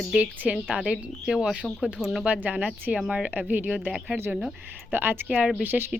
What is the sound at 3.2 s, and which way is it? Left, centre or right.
Speech, right.